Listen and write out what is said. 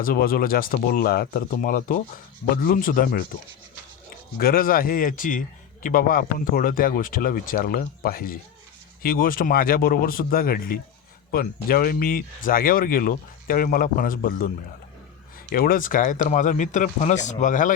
आजूबाजूला जास्त बोलला तर तुम्हाला तो बदलूनसुद्धा मिळतो. गरज आहे याची की बाबा आपण थोडं त्या गोष्टीला विचारलं पाहिजे. ही गोष्ट माझ्याबरोबरसुद्धा घडली, पण ज्यावेळी मी जाग्यावर गेलो त्यावेळी मला फणस बदलून मिळाला. एवढंच काय, तर माझा मित्र फणस बघायला.